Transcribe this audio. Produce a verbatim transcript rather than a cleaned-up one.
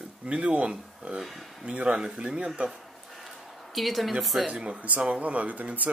Миллион э, минеральных элементов И витамин С. Необходимых. И самое главное, витамин С.